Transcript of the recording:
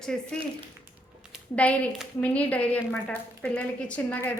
వచ్చేసి dairy, mini dairy అనమాట. పిల్లలకి చిన్నగా.